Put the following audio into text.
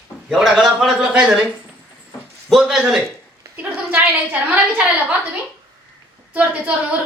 एवढा गळा फाडा, तुला काय झालंय? बोल, काय झालंय? तिकडे तुमच्या आईला विचारा, मला विचारायला का तुम्ही? चोर ते चोरून.